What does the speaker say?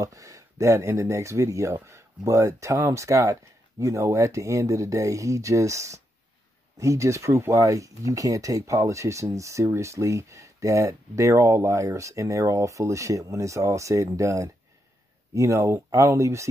That in the next video. But Tom Scott, you know, at the end of the day, he just proved why you can't take politicians seriously, that they're all liars and they're all full of shit when it's all said and done. You know, I don't even see